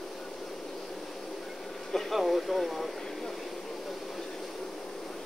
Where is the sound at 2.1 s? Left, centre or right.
Centre.